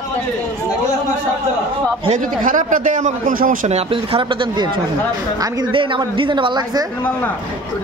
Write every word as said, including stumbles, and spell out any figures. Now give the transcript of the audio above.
হ্যাঁ, যদি খারাপটা দেয় আমাকে কোনো সমস্যা নেই, আপনি যদি খারাপটা দেন দিন, সমস্যা নেই। আমি কিন্তু দেই না, আমার ডিজাইনটা ভালো লাগছে। মাল না।